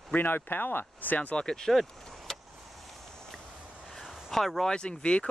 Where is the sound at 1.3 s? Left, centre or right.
Centre.